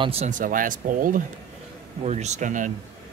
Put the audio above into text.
Since I last bowled, we're just gonna